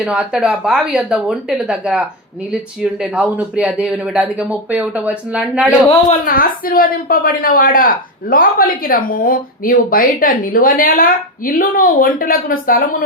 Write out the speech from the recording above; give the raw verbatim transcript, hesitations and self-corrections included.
అతడు ఆ బావి యొద్ద ఒంటెల దగ్గర నిలిచి ఉండెను. అవును ప్రియ దేవుని బిడ్డ, అందుకే ముప్పై ఒకటో వచనంలో అంటున్నాడు, యెహోవా వలన ఆశీర్వదింపబడిన వాడా, లోపలికి రమ్ము, నీవు బయట నిలువనేలా, ఇల్లును ఒంటెలకును స్థలమును.